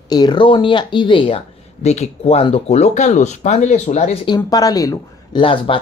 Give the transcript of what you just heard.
Errónea idea de que cuando colocan los paneles solares en paralelo, las